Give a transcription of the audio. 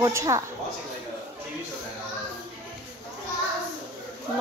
Tshaj.